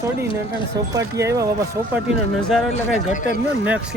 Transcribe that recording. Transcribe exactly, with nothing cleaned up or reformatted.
છોડીને અટાણે ચોપાટી આવ્યા બાબા. સોપાટીનો નજારો એટલે કઈ ઘટે જ નહીં, નેક્સ્ટ.